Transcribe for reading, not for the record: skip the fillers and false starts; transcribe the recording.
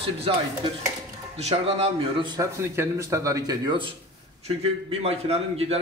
Hepsi bize aittir. Dışarıdan almıyoruz. Hepsini kendimiz tedarik ediyoruz. Çünkü bir makinenin gider.